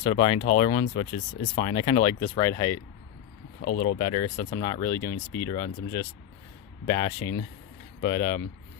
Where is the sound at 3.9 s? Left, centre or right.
Centre.